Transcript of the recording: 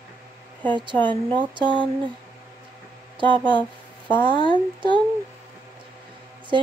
Pteranodon Daravathon.